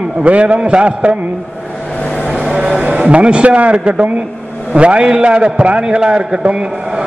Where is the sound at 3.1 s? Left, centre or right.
Right.